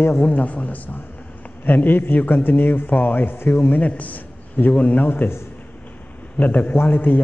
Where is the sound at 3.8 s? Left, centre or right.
Left.